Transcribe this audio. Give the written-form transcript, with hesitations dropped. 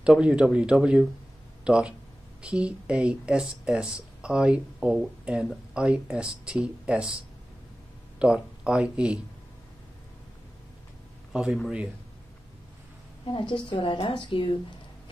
www.passionists.ie. Ave Maria. And I just thought I'd ask you,